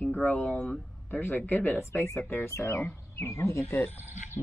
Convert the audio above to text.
You can grow them. There's a good bit of space up there, so you can fit.